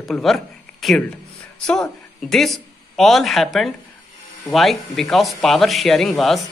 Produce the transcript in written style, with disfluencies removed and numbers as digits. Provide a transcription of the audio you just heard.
People were killed. So this all happened. Why? Because power sharing was